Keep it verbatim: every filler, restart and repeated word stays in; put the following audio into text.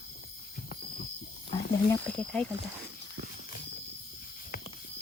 อ่ะเดี๋ยวยับไปใกล้ๆก่อนจ้ะ